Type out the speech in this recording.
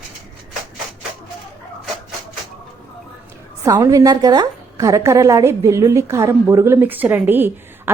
Sound విన్నారు కదా, కరకరలాడే వెల్లుల్లి కారం బొరుగుల మిక్స్చర్ అండి.